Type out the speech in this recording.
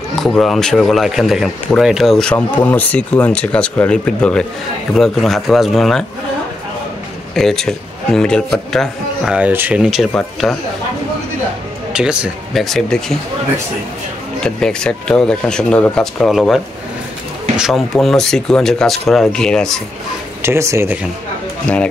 খুব রাউন্ড শেপে গলা। এখানে দেখেন পুরো এটা সম্পূর্ণ সিকোয়েন্সে কাজ করা রিপিটভাবে, এগুলো কোনো হাতে বাজবে না। এই হচ্ছে মিডল পার্টটা আর হচ্ছে নিচের পার্টটা, ঠিক আছে। ব্যাক সাইড দেখি, এটা ব্যাক সাইডটাও দেখেন সুন্দরভাবে কাজ করা, অল ওভার সম্পূর্ণ সিকোয়েন্সে কাজ করা আর ঘের আছে, ঠিক আছে। এই দেখেন।